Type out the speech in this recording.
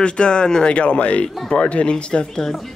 Done, and I got all my bartending stuff done.